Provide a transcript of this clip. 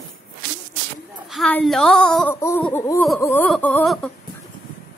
Hello.